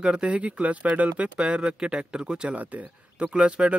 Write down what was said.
करते हैं कि क्लच पैडल पे पैर रख के ट्रैक्टर को चलाते हैं। तो क्लच पैडल।